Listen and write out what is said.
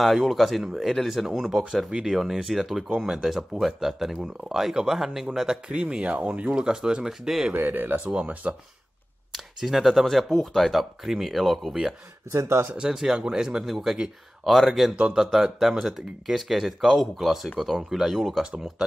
Julkaisin edellisen Unboxer-videon, niin siitä tuli kommenteissa puhetta, että niin kuin aika vähän niin kuin näitä krimiä on julkaistu esimerkiksi DVD:llä Suomessa. Siis näitä tämmöisiä puhtaita krimielokuvia. Sen sijaan kun esimerkiksi niin kuin kaikki Argenton tai tämmöiset keskeiset kauhuklassikot on kyllä julkaistu, mutta